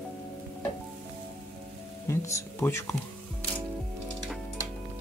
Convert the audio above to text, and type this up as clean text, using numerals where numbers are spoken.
И цепочку.